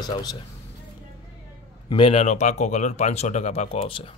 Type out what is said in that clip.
આવશે. મેનાનો પાકો કલર 500% પાકો આવશે.